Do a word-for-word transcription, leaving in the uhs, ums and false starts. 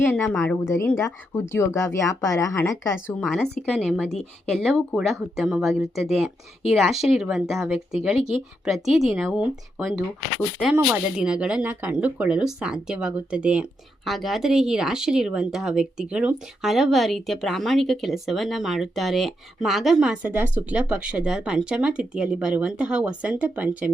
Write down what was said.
ಪೂಜೆಯನ್ನು ಮಾಡುವುದರಿಂದ ಉದ್ಯೋಗ, ವ್ಯಾಪಾರ, ಹಣಕಾಸು, ಮಾನಸಿಕ ನೆಮ್ಮದಿ ಎಲ್ಲವೂ ಕೂಡ ಉತ್ತಮವಾಗಿರುತ್ತದೆ. ಈ ರಾಶಿಯಲ್ಲಿರುವಂತಹ ವ್ಯಕ್ತಿಗಳಿಗೆ ಪ್ರತಿದಿನವೂ ಒಂದು ಉತ್ತಮವಾದ ದಿನಗಳನ್ನು ಕಂಡುಕೊಳ್ಳಲು ಸಾಧ್ಯವಾಗುತ್ತದೆ. ಹಾಗಾದರೆ ಈ ರಾಶಿಯಲ್ಲಿರುವಂತಹ ವ್ಯಕ್ತಿಗಳು ಹಲವಾರು ರೀತಿಯ ಪ್ರಾಮಾಣಿಕ ಕೆಲಸವನ್ನು ಮಾಡುತ್ತಾರೆ. ಮಾಘ ಮಾಸದ ಶುಕ್ಲ ಪಕ್ಷದ ಪಂಚಮ ತಿಥಿಯಲ್ಲಿ ಬರುವಂತಹ ವಸಂತ ಪಂಚಮಿ.